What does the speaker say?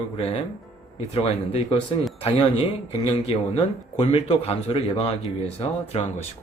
이 들어가 있는데 이것은 당연히 갱년기에 오는 골밀도 감소를 예방하기 위해서 들어간 것이고.